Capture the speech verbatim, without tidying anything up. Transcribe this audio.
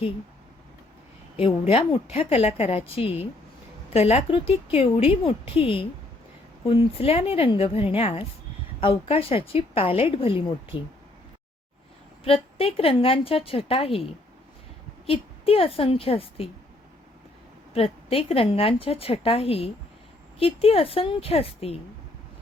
एवढ्या मोठ्या कलाकाराची कलाकृती केवढी मोठी, कुंचल्याने रंग भरण्यास अवकाशाची पॅलेट भली मोठी. प्रत्येक रंगांच्या छटाही किती असंख्य असती, प्रत्येक रंगांच्या छटाही किती असंख्य असती.